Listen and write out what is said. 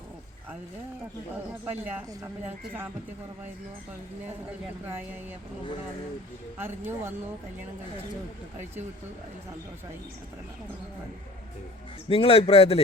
അവർ ഉപ്പല്ല. അപ്പം ഞങ്ങൾക്ക് സാമ്പത്തിക കുറവായിരുന്നു. അപ്പോൾ പിന്നെ പ്രായമായി. അപ്പം ഇവിടെ വന്നു, അറിഞ്ഞു, വന്നു, കല്യാണം കഴിച്ചു വിട്ടു. അതിൽ സന്തോഷമായി. അത്ര മാത്രം. നിങ്ങളെ അഭിപ്രായത്തിൽ.